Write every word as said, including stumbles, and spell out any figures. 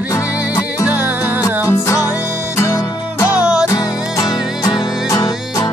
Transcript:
Kalbimi de atsaydın bari.